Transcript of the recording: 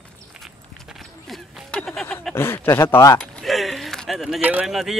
Tso sab tod.